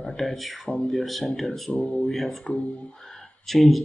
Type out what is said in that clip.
attached from their center, so we have to change.